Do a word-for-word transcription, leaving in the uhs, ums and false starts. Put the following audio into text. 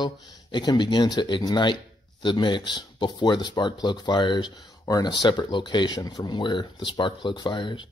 It can begin to ignite the mix before the spark plug fires or in a separate location from where the spark plug fires.